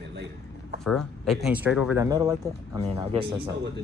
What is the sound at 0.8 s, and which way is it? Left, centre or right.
Speech, centre.